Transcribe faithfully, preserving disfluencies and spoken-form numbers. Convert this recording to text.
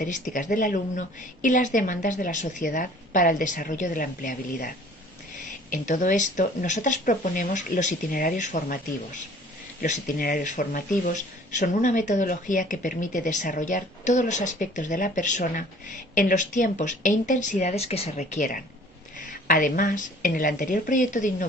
Características del alumno y las demandas de la sociedad para el desarrollo de la empleabilidad. En todo esto, nosotras proponemos los itinerarios formativos. Los itinerarios formativos son una metodología que permite desarrollar todos los aspectos de la persona en los tiempos e intensidades que se requieran. Además, en el anterior proyecto de innovación